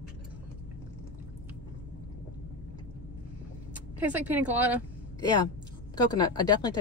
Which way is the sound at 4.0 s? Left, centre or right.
Centre.